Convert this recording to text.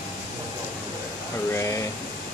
Hooray.